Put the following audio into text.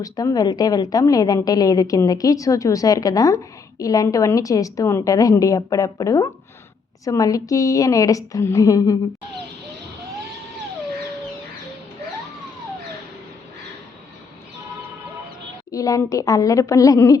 చూస్తాం, వెళ్తే వెళ్తాం, లేదంటే లేదు కిందకి. సో చూసారు కదా, ఇలాంటివన్నీ చేస్తూ ఉంటుందండి అప్పుడప్పుడు. సో మళ్ళీ కీ అని ఏడుస్తుంది. ఇలాంటి అల్లరి పనులన్నీ.